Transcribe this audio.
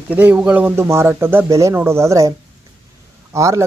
ಇದೆ. ಇವುಗಳ ಒಂದು ಮಾರಾಟದ ಬೆಲೆ ನೋಡೋದಾದರೆ 6.